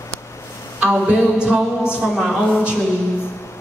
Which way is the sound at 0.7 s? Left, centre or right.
Centre.